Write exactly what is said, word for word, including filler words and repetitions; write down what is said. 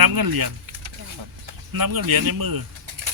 นับเงินเหรียญ นับเงินเหรียญในมือ